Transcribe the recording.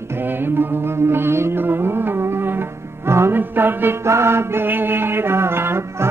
ऐ मोमिनो, हम सबका बेड़ा।